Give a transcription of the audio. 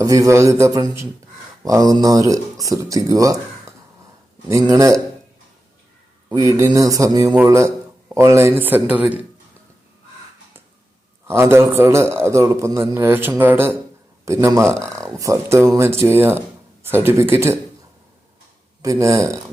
അവിവാഹിത pension വാങ്ങുന്നവർ ശ്രദ്ധിക്കുക. നിങ്ങളുടെ വീടിന് സമീപമുള്ള ഓൺലൈൻ സെൻറ്ററിൽ ആധാർ കാർഡ്, അതോടൊപ്പം തന്നെ റേഷൻ കാർഡ്, പിന്നെ ഭർത്താവ് മരിച്ചുപോയ സർട്ടിഫിക്കറ്റ്, പിന്നെ.